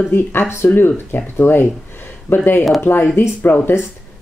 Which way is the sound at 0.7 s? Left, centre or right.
Left.